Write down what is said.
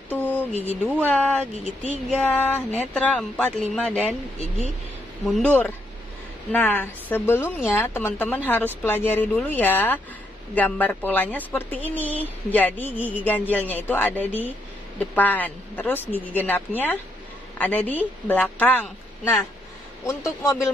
Gigi 2, gigi 3, netral 4, 5, dan gigi mundur. Nah, sebelumnya teman-teman harus pelajari dulu ya gambar polanya seperti ini. Jadi gigi ganjilnya itu ada di depan, terus gigi genapnya ada di belakang. Nah, untuk mobil